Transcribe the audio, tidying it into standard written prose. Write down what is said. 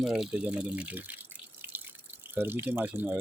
मिळाले त्याच्यामध्ये मोठे. खरबीचे मासे मिळाले.